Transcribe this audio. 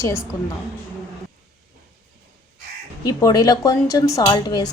చేసుకుందాం. ఈ పొడిలో కొంచెం సాల్ట్ వేసి.